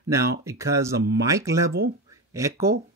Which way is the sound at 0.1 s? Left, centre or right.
Centre.